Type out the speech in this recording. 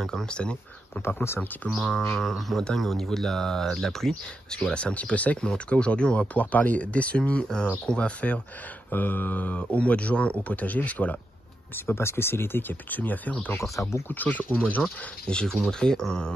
Quand même cette année. Bon, par contre, c'est un petit peu moins dingue au niveau de la pluie, parce que voilà, c'est un petit peu sec, mais en tout cas aujourd'hui on va pouvoir parler des semis qu'on va faire au mois de juin au potager, parce que voilà, c'est pas parce que c'est l'été qu'il n'y a plus de semis à faire, on peut encore faire beaucoup de choses au mois de juin, et je vais vous montrer.